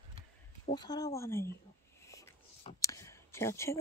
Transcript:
꼭 사라고 하는 이유. 제가 최근.